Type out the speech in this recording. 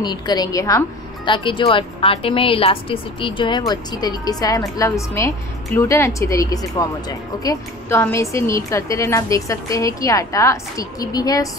Need करेंगे हम, ताकि जो आटे में इलास्टिसिटी जो है वो अच्छी तरीके से आए, मतलब इसमें ग्लूटेन अच्छे तरीके से फॉर्म हो जाए। ओके, तो हमें इसे नीड करते रहना। आप देख सकते हैं कि आटा स्टिकी भी है,